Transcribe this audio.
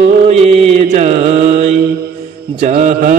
হয়ে যায়। যাহা।